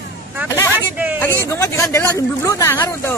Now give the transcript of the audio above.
Ala, agi, agi, gumawa di kandila, blue na, nga ro.